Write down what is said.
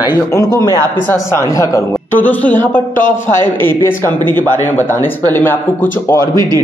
आई है उनको मैं आपके साथ साझा करूंगा। तो दोस्तों यहाँ पर top 5 APS company के बारे में बताने से पहले मैं आपको कुछ और भी।